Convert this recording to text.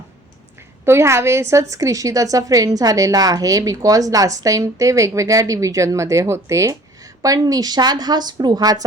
तो ह्यावेळेसच क्रिशिताचा फ्रेंड झालेला आहे, because last time ते वेगवेगळ्या डिव्हिजनमध्ये होते. पण निषाद हा स्पृहाचा.